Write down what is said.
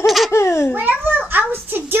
Whatever I was to do.